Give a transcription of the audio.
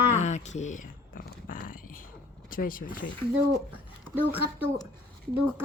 โอเค ต่อไป ช่วยช่วยช่วย ดูการ์ตูนดู